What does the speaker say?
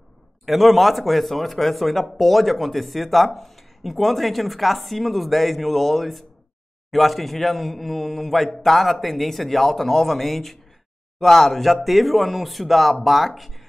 É normal essa correção ainda pode acontecer, tá? Enquanto a gente não ficar acima dos 10 mil dólares, eu acho que a gente já não vai estar na tendência de alta novamente. Claro, já teve o anúncio da BAC.